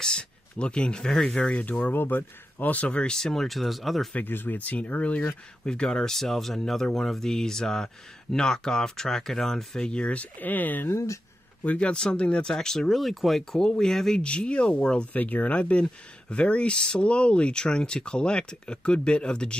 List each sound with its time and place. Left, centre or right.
0.0 s speech: centre
3.1 s speech: centre
4.1 s speech: left
5.7 s speech: centre
9.8 s speech: centre
10.9 s speech: left
11.6 s speech: left; by 13.6 s centre
13.6 s speech: centre
14.2 s speech: centre
15.1 s speech: left